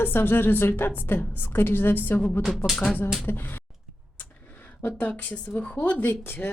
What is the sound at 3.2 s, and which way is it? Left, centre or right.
Speech, left.